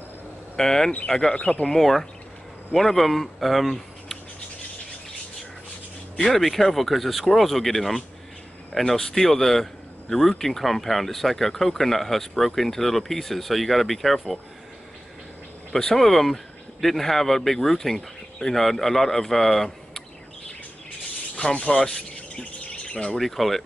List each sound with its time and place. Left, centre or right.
0.6 s speech: centre
1.3 s speech: left
1.7 s speech: centre
6.2 s speech: centre
15.7 s speech: centre
21.5 s speech: left
21.8 s chirp: centre
23.1 s speech: centre